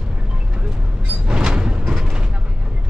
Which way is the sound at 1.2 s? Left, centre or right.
Centre.